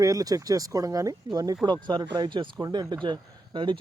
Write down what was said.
పేర్లు చెక్ చేసుకోవడం కానీ ఇవన్నీ కూడా ఒకసారి ట్రై చేసుకోండి. అంటే రెడీ.